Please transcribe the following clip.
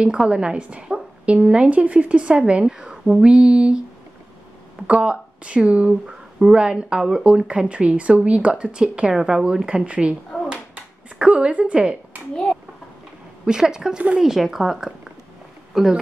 Being colonized. In 1957, we got to run our own country. So we got to take care of our own country. Oh. It's cool, isn't it? Yeah. Would you like to come to Malaysia, Logan?